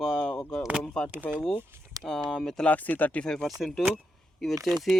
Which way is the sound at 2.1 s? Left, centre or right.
Centre.